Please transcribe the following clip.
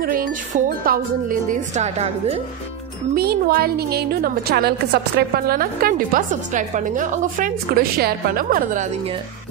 Range 4000லேருந்தே start ஆகுது. மீன் வாயில் நீங்கள் இன்னும் நம்ம சேனலுக்கு சப்ஸ்கிரைப் பண்ணலன்னா கண்டிப்பாக சப்ஸ்கிரைப் பண்ணுங்க. உங்கள் ஃப்ரெண்ட்ஸ் கூட ஷேர் பண்ண மறந்துடாதீங்க.